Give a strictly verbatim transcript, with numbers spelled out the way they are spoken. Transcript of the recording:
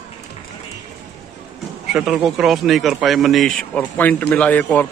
Shuttle को cross नहीं कर पाए मनीष और पॉइंट मिला एक और।